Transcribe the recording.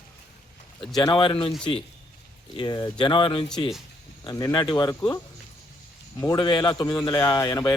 జనవరి నుంచి నిన్నటి వరకు 3,980.